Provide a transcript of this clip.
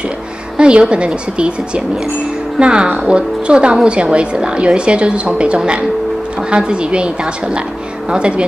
那也有可能你是第一次见面。那我做到目前为止啦，有一些就是从北中南，好，他自己愿意搭车来，然后在这边。